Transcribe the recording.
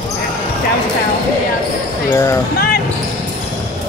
That was a foul. Yeah. Come on.